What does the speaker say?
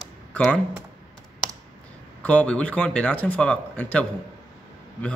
Con، copy وال con بيناتهم فراغ، انتبهوا.